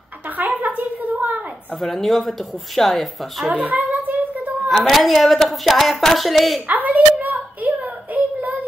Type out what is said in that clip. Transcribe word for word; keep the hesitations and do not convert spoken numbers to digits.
אתה חייב להציל את כדור הארץ. אבל אני אוהבת את החופשה היפה שלי. אבל אתה חייב להציל את כדור הארץ. אבל אני אוהבת את החופשה היפה שלי! אבל אם לא, אם, אם לא.